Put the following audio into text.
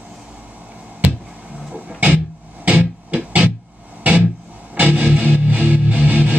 (no speech)